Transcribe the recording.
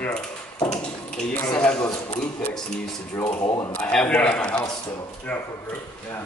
Yeah. They used to have those blue picks and you used to drill a hole in them. I have one at my house still. Yeah, for grip. Yeah.